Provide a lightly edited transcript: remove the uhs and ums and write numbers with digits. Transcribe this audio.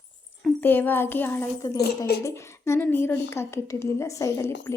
ತೇವ ಆಗಿ ಹಾಳಾಯ್ತದೆ ಅಂತ ಹೇಳಿ ನಾನು ನೀರೊಳಗೆ ಹಾಕಿಟ್ಟಿರಲಿಲ್ಲ. ಸೈಡಲ್ಲಿ.